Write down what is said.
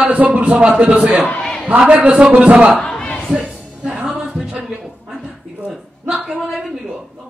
ዘሰንብዱ ሰባት ከተስኡ እዮም። ሃገር ዘሰንብዱ ሰባት። እንታይ ሃማን ተጨኒቑ ኣንታ ኢሉ ናቕ ከማን ኣይብል ኢልዎ።